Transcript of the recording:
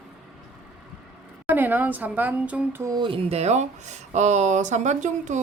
이번에는 산반중투인데요. 산반중투.